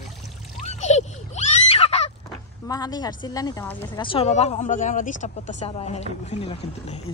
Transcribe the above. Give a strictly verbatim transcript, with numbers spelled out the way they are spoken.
মাহালি হার চিল্লানিতে মাছ গেছে। সর বাবা, আমরা যাই, আমরা ডিস্টার্ব করতেছি আবার। ওখানে রাখেন।